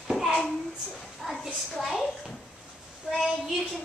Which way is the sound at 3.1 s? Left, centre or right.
Centre.